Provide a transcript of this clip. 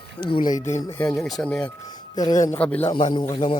Gulay din. Ayan yung isa na yan. Pero yan, nakabila, manukan naman.